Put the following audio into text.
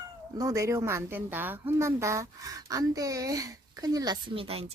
너 내려오면 안 된다. 혼난다. 안 돼. 큰일 났습니다. 이제.